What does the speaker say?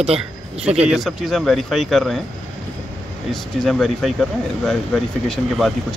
देखिए, ये सब चीज़ें हम वेरीफाई कर रहे हैं, ठीक है, इस चीज़ें हम वेरीफाई कर रहे हैं, वेरीफिकेशन के बाद ही कुछ।